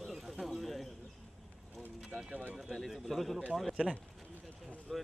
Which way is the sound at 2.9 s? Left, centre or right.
Centre.